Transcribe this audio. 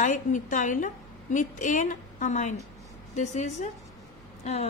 Dimethyl methane amine. This is.